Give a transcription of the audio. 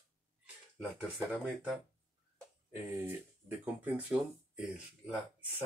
La tercera meta de comprensión es la